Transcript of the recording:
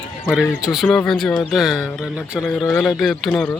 మరి చూస్తున్న ఫ్రెండ్స్, ఇవైతే 2,20,000 అయితే చెప్తున్నారు.